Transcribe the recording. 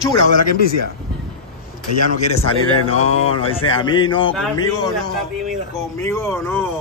Chula o de la que envicia? Ella no quiere salir, no, no, dice a mí no, conmigo no, conmigo no.